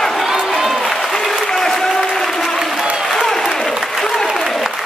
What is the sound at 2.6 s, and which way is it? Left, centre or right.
Applause, centre.